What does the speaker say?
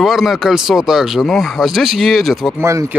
Бульварное кольцо также. Ну, а здесь едет. Вот маленький